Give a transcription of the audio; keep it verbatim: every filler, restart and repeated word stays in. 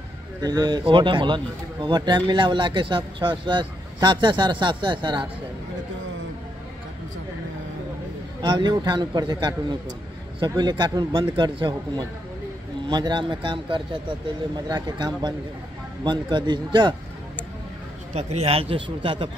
त्यसले over time होला नि? ओभर टाइम मिला उला के सब छ सय, सात सय, साढे सात सय, साढे आठ सय। अब नि उठाउनु पर्छ कार्टुन उटुन, सबैले कार्टुन बन्द गर्छ हुकुमत। मजरामा काम गर्छ त त्यसले मजराको काम बन्द बन्द गरिदिन्छ, पक्रिहाल्छ सुर्ता त।